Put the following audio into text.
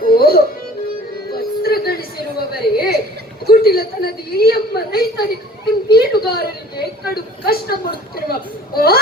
ಓಹ್, ಪತ್ರ ಗಳಿಸಿರುವವರೇ, ಕುಟಿಲತನದ ಈ ಎಮ್ಮ ರೈತರಿಗೆ, ಮೀನುಗಾರರಿಗೆ ಕಡು ಕಷ್ಟ ಕೊಡುತ್ತಿರುವ ಆ.